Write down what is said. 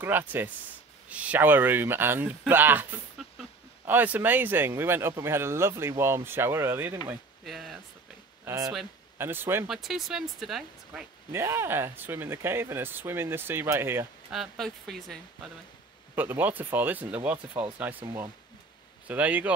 Gratis. Shower room and bath. Oh, it's amazing. We went up and we had a lovely warm shower earlier, didn't we? Yeah, that's lovely. And a swim. And a swim. My two swims today. It's great. Yeah, swim in the cave and a swim in the sea right here. Both freezing, by the way. But the waterfall isn't. The waterfall's nice and warm. So there you go.